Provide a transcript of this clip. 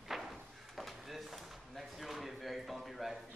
This next year will be a very bumpy ride for you.